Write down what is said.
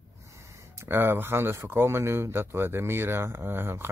We gaan dus voorkomen nu dat we de mieren hun